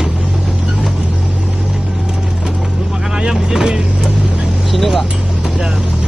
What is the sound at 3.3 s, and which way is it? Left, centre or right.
Vehicle, centre.